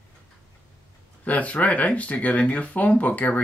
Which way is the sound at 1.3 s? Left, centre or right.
Left.